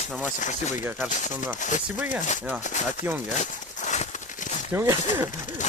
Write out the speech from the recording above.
Namuose pasibaigė karštas vanduo. Pasibaigė? Jo, atjungė. Atjungė?